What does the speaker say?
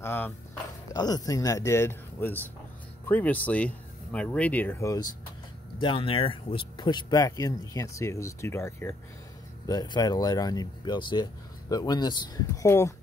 The other thing that did was previously my radiator hose down there was pushed back in. You can't see it because it's too dark here, but if I had a light on, you'd be able to see it. But when this whole